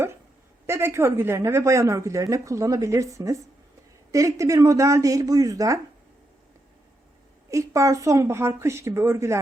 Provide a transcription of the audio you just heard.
Bebek örgülerine ve bayan örgülerine kullanabilirsiniz. Delikli bir model değil, bu yüzden ilkbahar, sonbahar, kış gibi örgüler.